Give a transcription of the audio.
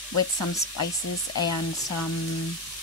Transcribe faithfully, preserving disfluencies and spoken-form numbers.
with some spices and some.